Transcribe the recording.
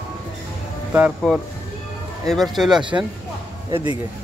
তারপর এবার চলে আসেন এদিকে।